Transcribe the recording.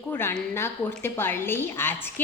রান্না করতে পারলেই আজকে।